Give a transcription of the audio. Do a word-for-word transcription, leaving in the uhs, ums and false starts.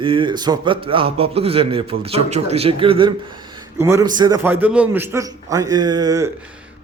E, sohbet ve ahbaplık üzerine yapıldı. Çok çok teşekkür ederim. Umarım size de faydalı olmuştur. Ay, e,